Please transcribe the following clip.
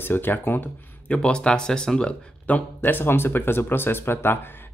Apareceu aqui a conta, eu posso estar acessando ela. Então, dessa forma você pode fazer o processo para estar